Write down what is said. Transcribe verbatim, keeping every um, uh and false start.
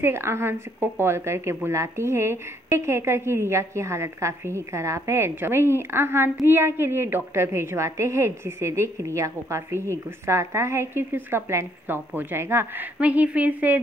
आहान को कॉल करके बुलाती है, ये कहकर कि रिया की हालत काफ़ी ही खराब है। वहीं आहान रिया के लिए डॉक्टर भेजवाते हैं, जिसे देख रिया को काफ़ी ही गुस्सा आता है क्योंकि उसका प्लान फ्लॉप हो जाएगा। वहीं फिर से।